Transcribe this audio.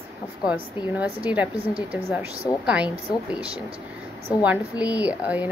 Of course, the university representatives are so kind, so patient, so wonderfully,